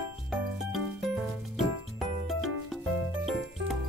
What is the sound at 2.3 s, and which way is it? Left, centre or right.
Music, centre.